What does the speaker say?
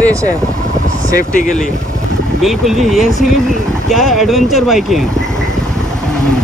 Race है safety के लिए। बिल्कुल जी, ये सिर्फ क्या है, एडवेंचर बाइकें हैं।